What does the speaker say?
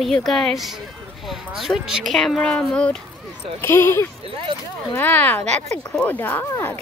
You guys, switch camera mode. Okay. Wow, that's a cool dog.